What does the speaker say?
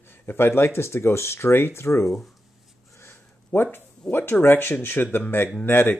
If I'd like this to go straight through, what direction should the magnetic